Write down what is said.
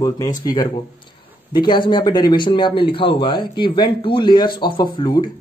बोलते हैं इस फिगर को। देखिए इसमें यहाँ पे डेरिवेशन में आपने लिखा हुआ है कि when two layers of a fluid।